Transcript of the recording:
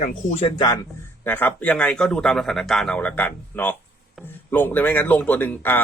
ทั้งคู่เช่นกันนะครับ ยังไงก็ดูตามสถานการณ์เอาละกันเนาะ ลงหรือไม่งั้นลงตัวหนึ่ง